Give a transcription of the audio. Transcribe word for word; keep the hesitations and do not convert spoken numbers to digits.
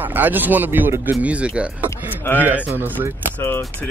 I just want to be with a good music at. You got something to say? So today.